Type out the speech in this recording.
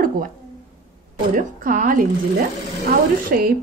കൊടുക്കുവാൻ. ഒരു 1/4 ഇഞ്ചിൽ ആ ഒരു ഷേപ്പ്.